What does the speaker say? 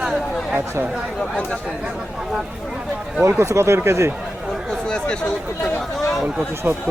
আচ্ছা, ওল কচু কত করে কেজি? ওল কচু আজকে 70 টাকা। ওল কচু 70।